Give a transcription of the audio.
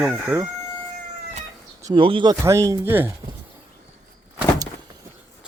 볼까요? 지금 여기가 다행인 게.